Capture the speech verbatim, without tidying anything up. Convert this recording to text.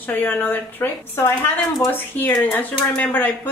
Show you another trick. So I had embossed here, and as you remember, I put